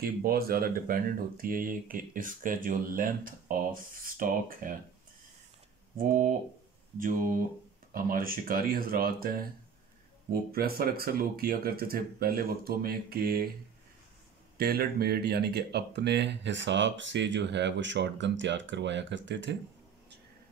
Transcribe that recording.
कि बहुत ज़्यादा डिपेंडेंट होती है ये कि इसका जो length of stock है वो जो हमारे शिकारी हजरात हैं वो प्रेफर अक्सर लोग किया करते थे पहले वक्तों में कि टेलर्ड मेड, यानी कि अपने हिसाब से जो है वो शॉटगन तैयार करवाया करते थे।